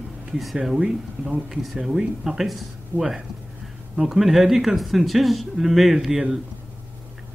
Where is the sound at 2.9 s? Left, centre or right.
Left.